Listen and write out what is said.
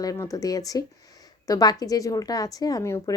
মতো দিয়েছি। তো বাকি যে ঝোলটা আছে আমি উপরে।